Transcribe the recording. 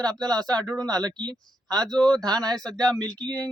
आपल्याला असं आढळून आलं की हा जो धान आहे सध्या मिल्किंग.